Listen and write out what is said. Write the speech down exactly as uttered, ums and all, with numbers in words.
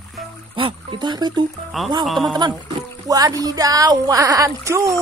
Wow, itu apa itu? Wow, teman-teman. Wadidaw, mantul.